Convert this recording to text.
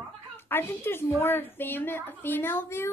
I think there's more female view.